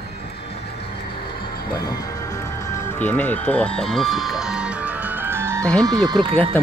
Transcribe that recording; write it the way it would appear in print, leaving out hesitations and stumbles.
Bueno, tiene de todo, hasta música. Esta gente yo creo que gasta